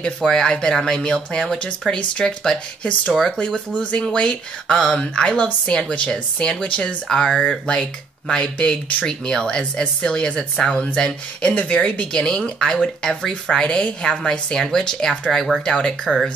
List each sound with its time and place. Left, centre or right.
0.0 s speech: centre
3.1 s speech: centre
3.3 s speech: centre
7.1 s speech: centre
7.4 s speech: left